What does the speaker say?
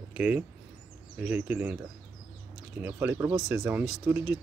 Ok? Veja aí que linda. Que nem eu falei para vocês, é uma mistura de